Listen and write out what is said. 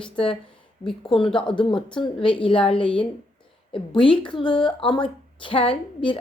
İşte bir konuda adım atın ve ilerleyin. Bıyıklı ama kel bir